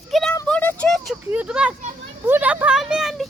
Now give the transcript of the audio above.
Eskiden burada şey çıkıyordu bak. Burada parlayan bir